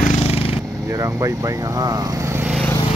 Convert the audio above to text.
Iarangba i·baengaha.